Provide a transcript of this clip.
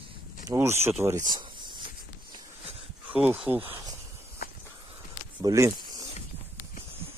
Ужас, что творится. Фу-фу. Блин.